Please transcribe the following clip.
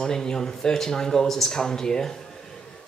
Morning, you're on 39 goals this calendar year.